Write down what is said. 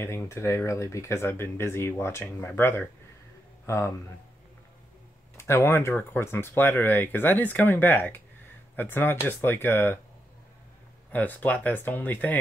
Anything today really because I've been busy watching my brother. I wanted to record some Splatterday because that is coming back. That's not just like a Splatfest only thing.